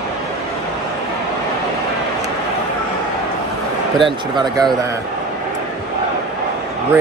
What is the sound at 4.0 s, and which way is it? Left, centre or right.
Speech, centre.